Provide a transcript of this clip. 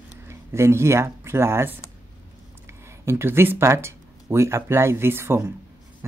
Then here plus, into this part we apply this form.